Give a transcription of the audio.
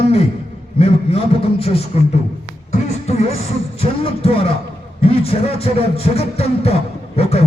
మేము జ్ఞాపకం చేసుకుంటూ క్రీస్తు యేసు జన్మ ద్వారా ఈ చరాచర జగత్తంతా ఒక